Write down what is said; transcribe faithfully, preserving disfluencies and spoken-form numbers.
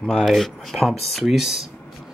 My, my Pompe Suisse.